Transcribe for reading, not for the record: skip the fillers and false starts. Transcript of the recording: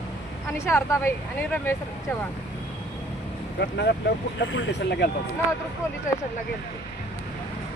आणि शारदाबाई आणि रमेश चव्हाण. घटना घडल्यावर कुठल्या पोलीस स्टेशनला गेलता तुम्ही? नळदुर्ग पोलीस स्टेशनला गेलते.